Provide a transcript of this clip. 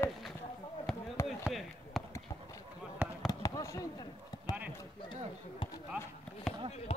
Nemojte. Zare.